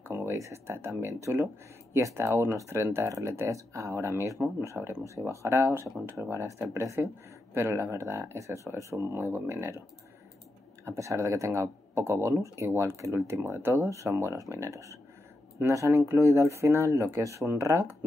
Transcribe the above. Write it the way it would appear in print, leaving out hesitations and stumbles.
Como veis, está también chulo y está a unos 30 RLTs ahora mismo. No sabremos si bajará o se conservará este precio, pero la verdad es eso, es un muy buen minero. A pesar de que tenga poco bonus, igual que el último de todos, son buenos mineros. Nos han incluido al final lo que es un rack.